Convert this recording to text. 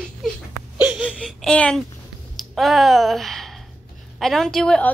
And I don't do what